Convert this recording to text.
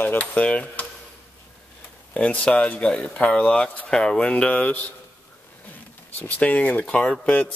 Right up there. Inside you got your power locks, power windows, some staining in the carpet.